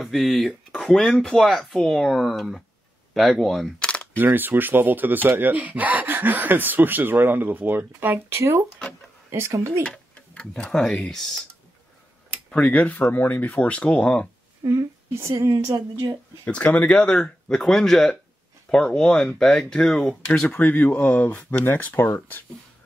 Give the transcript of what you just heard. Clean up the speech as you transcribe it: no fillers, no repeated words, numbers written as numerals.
The Quinn platform. Bag one. Is there any swoosh level to the set yet? It swooshes right onto the floor. Bag two is complete. Nice. Pretty good for a morning before school, huh? Mm-hmm. He's sitting inside the jet. It's coming together. The Quinjet. Part one, bag two. Here's a preview of the next part.